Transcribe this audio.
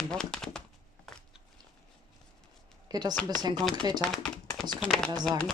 Geht das ein bisschen konkreter? Was können wir da sagen?